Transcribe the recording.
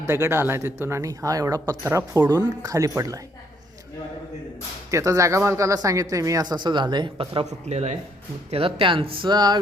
दगड आला आहे तिथून आणि हा एवढा पत्रा फोडून खाली पडला आहे. ते आता जागा मालकाला सांगितलं मी, असं असं झालं आहे, पत्रा फुटलेला आहे. मग त्याचा त्यांचा.